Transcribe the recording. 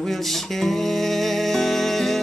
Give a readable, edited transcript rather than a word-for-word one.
Will share.